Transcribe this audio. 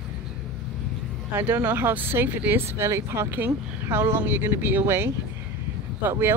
I don't know how safe it is, valet parking, how long you're going to be away, but we're